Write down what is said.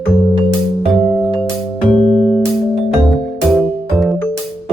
(no speech)